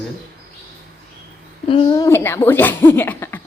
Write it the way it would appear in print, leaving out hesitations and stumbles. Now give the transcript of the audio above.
เห็นหน้าบูดใหญ่.